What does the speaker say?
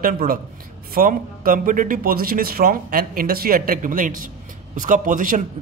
Product. Firm competitive position is strong and industry attractive, मतलब उसका position.